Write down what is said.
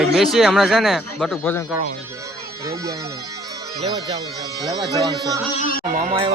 બેસી હમણાં છે ને બટુક ભોજન કરવાનું છે. રહી ગયા એને. લેવા જવાનું છે. લેવા જવાનું છે. મામા.